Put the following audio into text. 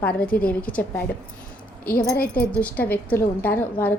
పార్వతీదేవికి చెప్పాడు. ఎవరైతే దుష్ట వ్యక్తులు ఉంటారో వారు.